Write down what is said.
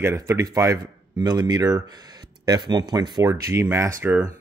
You got a 35 millimeter f1.4 G Master.